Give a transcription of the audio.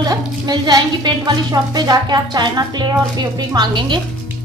मिल जाएंगी पेंट वाली शॉप पे जाके आप चाइना क्ले और पीओपी मांगेंगे।